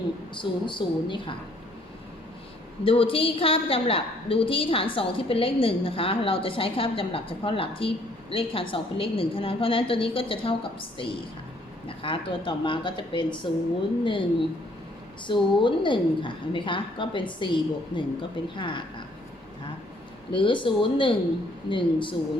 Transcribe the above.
0 0 นี่ค่ะ ดูที่ค่าประจำหลัก ดูที่ฐาน 2 ที่เป็นเลข 1 นะคะ เราจะใช้ค่าประจำหลักเฉพาะหลักที่เลขฐาน 2 เป็นเลข 1 เท่านั้น เพราะฉะนั้นตัวนี้ก็จะเท่ากับ 4 ค่ะนะคะ ตัวต่อมาก็จะเป็น 0 1 0 1 ค่ะ เห็นไหมคะ ก็เป็น 4 บวก 1 ก็เป็น 5 ค่ะนะคะหรือ 0 1 1 0